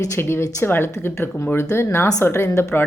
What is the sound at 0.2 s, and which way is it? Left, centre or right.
Speech, left.